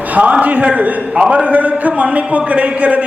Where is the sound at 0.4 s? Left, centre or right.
Right.